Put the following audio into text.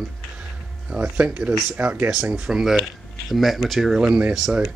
I think it is outgassing from the matte material in there, so